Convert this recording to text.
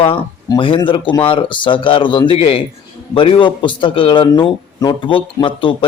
ಮಹೇಂದ್ರ ಕುಮಾರ್ ಸಹಕಾರದೊಂದಿಗೆ ಬರೆಯುವ ಪುಸ್ತಕಗಳನ್ನು, ನೋಟ್ಬುಕ್ ಮತ್ತು.